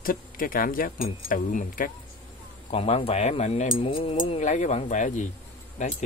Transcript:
Thích cái cảm giác mình tự mình cắt. Còn bản vẽ mà anh em muốn lấy cái bản vẽ gì đấy.